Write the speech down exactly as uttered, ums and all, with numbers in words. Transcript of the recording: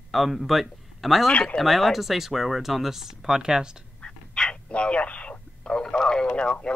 Um, but am I allowed to, am I allowed to say swear words on this podcast? No. Yes. Oh, okay. Well, No.